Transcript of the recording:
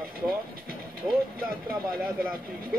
Só, toda trabalhada na pintura.